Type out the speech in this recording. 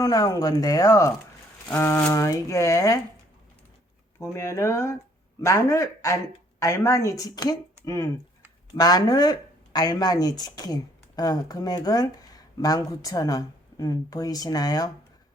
나온 건데요. 이게 보면은 마늘 알마니 치킨? 마늘 알마니 치킨. 금액은 19,000원. 보이시나요?